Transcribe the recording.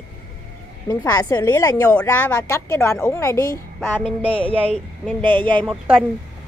Mình phải xử lý là nhổ ra và cắt cái đoạn úng này đi và mình để dậy một tuần.